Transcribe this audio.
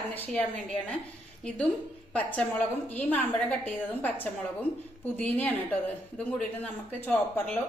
Garnish ചെയ്യാൻ വേണ്ടിയാണ്. ഇതും പച്ചമുളകും ഈ മാമ്പഴം കട്ട് ചെയ്തതും പച്ചമുളകും പുതിനയാണ് കേട്ടോ അത്. ഇതും കൂടിയിട്ട് നമുക്ക് ചോപ്പറിൽ